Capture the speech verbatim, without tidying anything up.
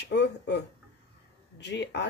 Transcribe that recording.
E E G.